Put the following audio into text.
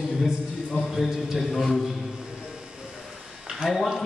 University of Creative Technology. I want to